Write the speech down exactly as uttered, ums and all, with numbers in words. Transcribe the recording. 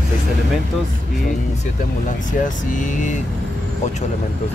Seis elementos y... Son siete ambulancias y ocho elementos.